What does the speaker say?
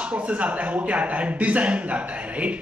Process आता है वो क्या आता है, डिजाइनिंग आता है, राइट।